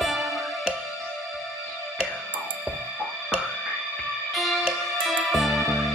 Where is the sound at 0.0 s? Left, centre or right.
Centre.